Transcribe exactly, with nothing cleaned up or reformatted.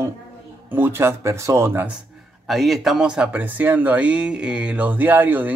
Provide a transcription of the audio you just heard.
Muchas personas. Ahí estamos apreciando ahí eh, los diarios de